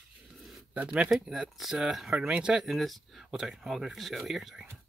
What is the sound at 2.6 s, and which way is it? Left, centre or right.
Speech, centre.